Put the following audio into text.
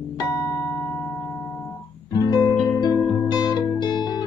(no speech)